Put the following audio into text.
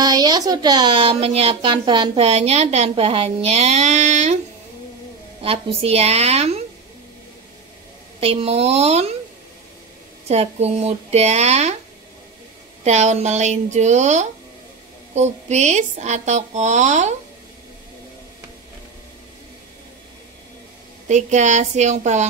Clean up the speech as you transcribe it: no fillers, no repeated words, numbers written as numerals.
Saya sudah menyiapkan bahan-bahannya dan bahannya labu siam, timun, jagung muda, daun melinjo, kubis atau kol, 3 siung bawang.